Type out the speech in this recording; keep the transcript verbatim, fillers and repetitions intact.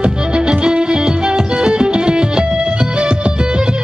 (no speech)